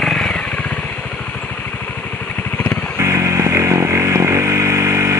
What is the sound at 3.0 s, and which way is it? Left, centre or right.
Motorcycle, right.